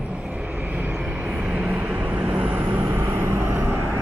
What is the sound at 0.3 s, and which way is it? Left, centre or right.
Vehicle, right.